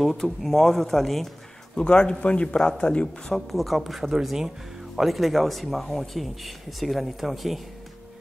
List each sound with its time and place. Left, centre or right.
0.0 s speech: centre
1.8 s speech: centre
3.3 s speech: centre